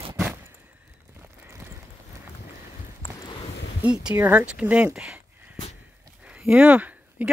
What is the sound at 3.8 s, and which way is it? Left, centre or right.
Speech, centre.